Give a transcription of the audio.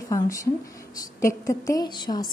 Function രക്തത്തെ.